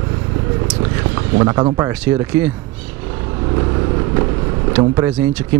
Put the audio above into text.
Vou na casa de um parceiro aqui. Tem um presente aqui.